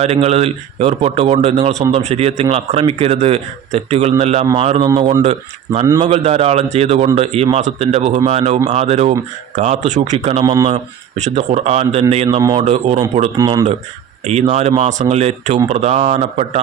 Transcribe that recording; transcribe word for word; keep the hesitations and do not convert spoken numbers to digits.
കാര്യങ്ങളിൽ ഏർപ്പെട്ടുകൊണ്ട് നിങ്ങൾ സ്വന്തം ശരീരത്തെ നിങ്ങൾ ആക്രമിക്കരുത്. തെറ്റുകളിൽ നിന്നെല്ലാം മാറി നിന്നുകൊണ്ട് നന്മകൾ ധാരാളം ചെയ്തുകൊണ്ട് ഈ മാസത്തിന്റെ ബഹുമാനവും ആദരവും കാത്തു സൂക്ഷിക്കണമെന്ന് വിശുദ്ധ ഖുർആൻ തന്നെയും നമ്മോട് ഓർമ്മപ്പെടുത്തുന്നുണ്ട്. ഈ നാല് മാസങ്ങളിൽ ഏറ്റവും പ്രധാനപ്പെട്ട.